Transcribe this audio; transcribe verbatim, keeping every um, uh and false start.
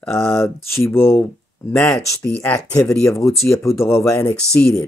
Uh, she will match the activity of Lucia Pudilová and exceed it.